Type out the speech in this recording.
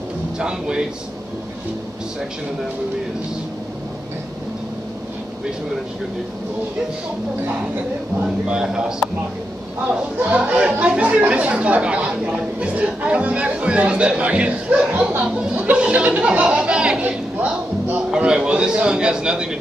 Tom Waits section of that movie is makes me want to just go dig for gold. It's so provocative. And buy a house. Oh. Mr. Pocket. Coming back for you, Mr. Pocket. Well done. All right, well, this song has nothing to